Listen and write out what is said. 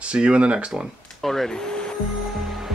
See you in the next one. Already.